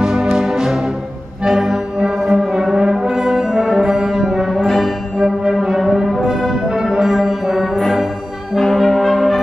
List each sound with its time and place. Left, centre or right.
0.0 s music: centre
1.4 s brass instrument: centre
4.5 s music: centre
5.2 s brass instrument: centre